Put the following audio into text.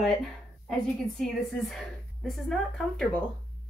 But as you can see, this is not comfortable.